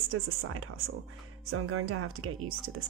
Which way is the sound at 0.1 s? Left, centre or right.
Right.